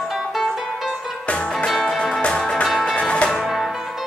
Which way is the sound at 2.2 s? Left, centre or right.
Centre.